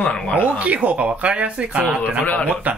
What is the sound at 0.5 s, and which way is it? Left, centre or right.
Speech, right.